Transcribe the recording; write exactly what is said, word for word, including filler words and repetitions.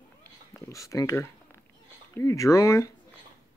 Little stinker. Are you drooling?